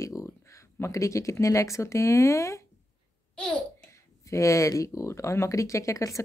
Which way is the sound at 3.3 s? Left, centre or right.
Centre.